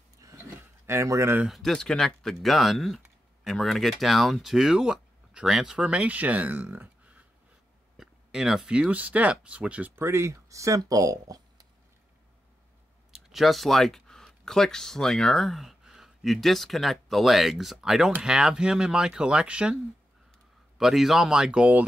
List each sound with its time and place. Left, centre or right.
0.2 s a sound: right
0.8 s speech: right
1.5 s speech: centre; by 7.2 s right
8.0 s speech: centre
9.9 s speech: right
13.1 s speech: centre